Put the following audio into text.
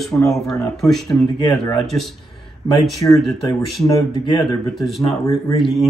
This one over and I pushed them together. I just made sure that they were snug together, but there's not really